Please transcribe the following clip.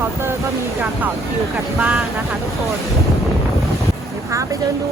เคาน์เตอร์ก็มีการต่อคิวกันบ้างนะคะทุกคน เดี๋ยวพาไปเดินดู